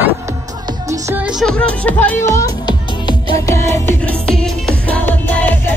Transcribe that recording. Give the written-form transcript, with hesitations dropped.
Еще, еще громче поем. Какая ты грустинка, холодная.